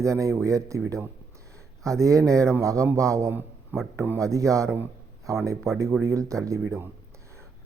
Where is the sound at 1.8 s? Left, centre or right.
Right.